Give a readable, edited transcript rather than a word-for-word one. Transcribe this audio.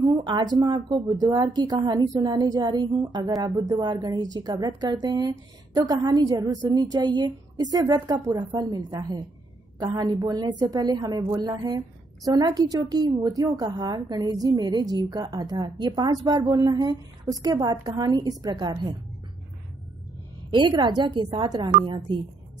हूँ। आज मैं आपको बुधवार की कहानी सुनाने जा रही हूँ। अगर आप बुधवार गणेश जी का व्रत करते हैं तो कहानी जरूर सुननी चाहिए, इससे व्रत का पूरा फल मिलता है। कहानी बोलने से पहले हमें बोलना है, सोना की चौकी मोतियों का हार, गणेश जी मेरे जीव का आधार। ये 5 बार बोलना है। उसके बाद कहानी इस प्रकार है। एक राजा के साथ रानियां थी।